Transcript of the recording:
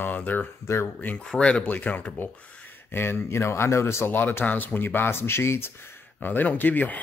They're incredibly comfortable. And, you know, I notice a lot of times when you buy some sheets, they don't give you